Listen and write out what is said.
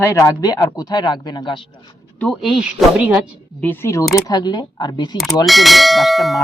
রাখবে আর কোথায় রাখবে না গাছটা। তো এই স্ট্রবেরি গাছ বেশি রোদে থাকলে আর বেশি জল পেলে গাছটা।